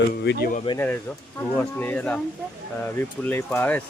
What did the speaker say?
વિડીયોમાં બને રહેજો. ધ્રુવસની એલા વિપુલ લઈ આવે.